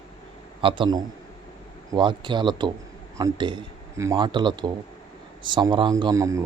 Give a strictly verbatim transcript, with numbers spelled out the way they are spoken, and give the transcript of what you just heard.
అతను వాక్యాలతో అంటే మాటలతో సమరాంగణంలో.